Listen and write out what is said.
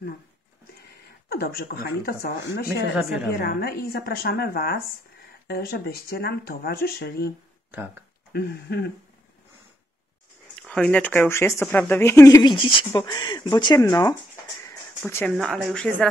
No. No dobrze, kochani, to co? My się zabieramy i zapraszamy Was, żebyście nam towarzyszyli. Tak. Choineczka już jest, co prawda wy jej nie widzicie, bo ciemno. Bo ciemno, ale już jest. Zaraz.